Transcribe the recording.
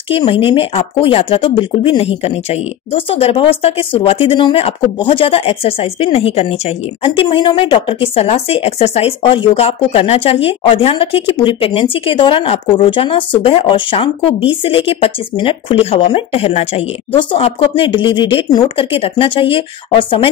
के महीने में आपको यात्रा तो बिल्कुल भी नहीं करनी चाहिए। दोस्तों, गर्भावस्था के शुरुआती दिनों में आपको बहुत ज्यादा एक्सरसाइज भी नहीं करनी चाहिए। अंतिम महीनों में डॉक्टर की सलाह से एक्सरसाइज और योगा आपको करना चाहिए और ध्यान रखिए कि पूरी प्रेगनेंसी के दौरान आपको रोजाना सुबह और शाम को 20 से लेकर 25 मिनट खुली हवा में टहलना चाहिए। दोस्तों, आपको अपने delivery date note करके रखना चाहिए और समय